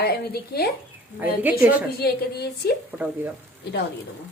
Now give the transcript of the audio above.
আর আমি এদিকে আর এদিকে কেশর। কেশর ভিজিয়ে রেখে দিয়েছি, ওটাও দিয়ে দাও। এটাও দিয়ে দেবো।